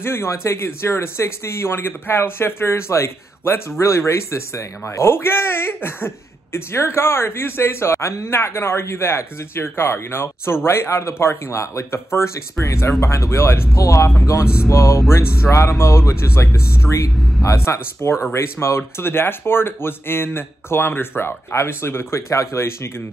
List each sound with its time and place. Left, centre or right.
0.0 s speech: left
13.0 s speech: left